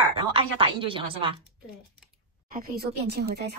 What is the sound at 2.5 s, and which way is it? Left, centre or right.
Speech, right.